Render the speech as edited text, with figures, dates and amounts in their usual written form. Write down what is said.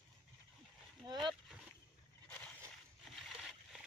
Up.